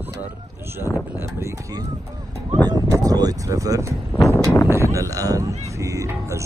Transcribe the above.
الجانب الأمريكي من ديترويت River. نحن الآن في.